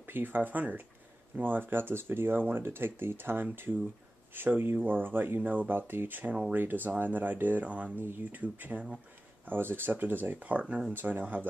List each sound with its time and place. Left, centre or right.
0.0 s speech: right
5.4 s speech: right
5.8 s speech: right
8.0 s speech: right
8.4 s speech: right
9.5 s speech: right